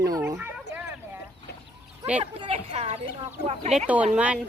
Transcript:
หนู เล็ดโตนมัน